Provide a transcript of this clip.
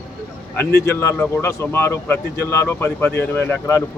అన్ని జిల్లాల్లో కూడా సుమారు ప్రతి జిల్లాలో 10-15 వేల ఎకరాలు.